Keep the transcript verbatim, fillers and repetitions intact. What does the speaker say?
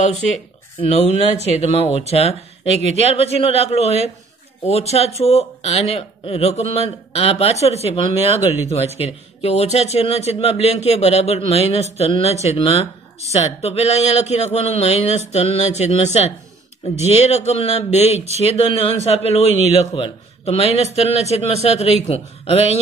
આવશે નવના છેદમાં ઓછા એકવીસ. ત્યાર પછીનો દાખલો છે ઓછા છો, આને રકમમાં આ પાછળ છે પણ મેં આગળ લીધું આજ કે કે ઓછા છના છેદમાં બ્લેન્ક એ બરાબર માઇનસ ત્રણના છેદમાં સાત. તો પહેલાં અહીંયા લખી નાખવાનું માઇનસ ત્રણના છેદમાં સાત. જે રકમના બે છેદ અને અંશ આપેલો હોય ને એ લખવાનું. તો માઇનસ ત્રણના છેદમાં સાત રાખ્યું. હવે અહીંયા.